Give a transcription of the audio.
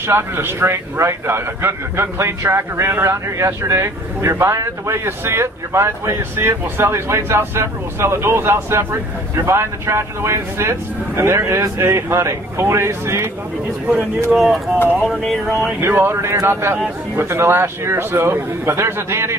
Shop is a straight and right, a good clean tractor ran around here yesterday. You're buying it the way you see it. You're buying it the way you see it. We'll sell these weights out separate. We'll sell the duals out separate. You're buying the tractor the way it sits. And there is a honey. Cold AC. You just put a new alternator on it. New alternator, not that within the last year or so. But there's a dandy.